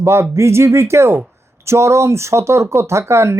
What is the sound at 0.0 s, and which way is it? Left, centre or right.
Speech, right.